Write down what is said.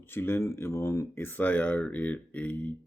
ছিলেন এবং এসআইআর এর এই